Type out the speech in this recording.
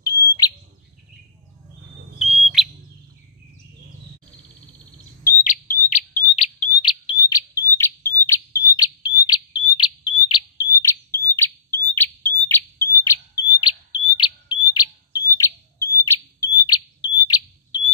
(no speech)